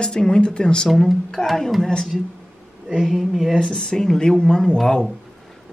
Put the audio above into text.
Prestem muita atenção, não caiam nessa de RMS sem ler o manual.